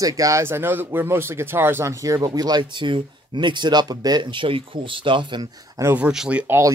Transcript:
That's it, guys. I know that we're mostly guitars on here, but we like to mix it up a bit and show you cool stuff. And I know virtually all